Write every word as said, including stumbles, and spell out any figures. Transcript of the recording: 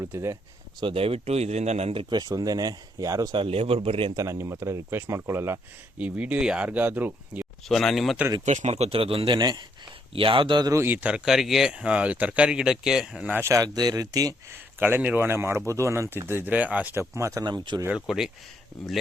ಬೀಳ್ತಿದೆ. ಸೊ ದಯವಿಟ್ಟು ಇದರಿಂದ ನನ್ನ ರಿಕ್ವೆಸ್ಟ್ ಒಂದೇ, ಯಾರೂ ಸಹ ಲೇಬರ್ ಬರ್ರಿ ಅಂತ ನಾನು ನಿಮ್ಮ ಹತ್ರ ರಿಕ್ವೆಸ್ಟ್ ಮಾಡ್ಕೊಳ್ಳಲ್ಲ. ಈ ವಿಡಿಯೋ ಯಾರಿಗಾದರೂ, ಸೊ ನಾನು ನಿಮ್ಮ ಹತ್ರ ರಿಕ್ವೆಸ್ಟ್ ಮಾಡ್ಕೊತಿರೋದು ಒಂದೇ, ಯಾವುದಾದ್ರೂ ಈ ತರಕಾರಿಗೆ, ತರಕಾರಿ ಗಿಡಕ್ಕೆ ನಾಶ ಆಗದೆ ರೀತಿ ಕಳೆ ನಿರ್ವಹಣೆ ಮಾಡ್ಬೋದು ಅನ್ನೋಂತಿದ್ದಿದ್ರೆ ಆ ಸ್ಟೆಪ್ ಮಾತ್ರ ನಮಗೆ ಚೂರು ಹೇಳ್ಕೊಡಿ.